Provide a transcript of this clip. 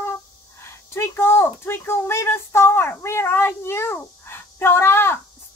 Twinkle, twinkle little star, where are you? 별아.